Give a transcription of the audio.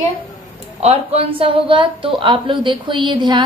और कौन सा होगा, तो आप लोग देखो ये ध्यान।